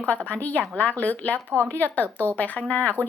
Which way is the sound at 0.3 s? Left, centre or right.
Left.